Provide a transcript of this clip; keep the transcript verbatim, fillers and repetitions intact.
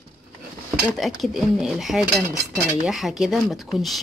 بتأكد ان الحاجة مستريحة كده، ما تكونش.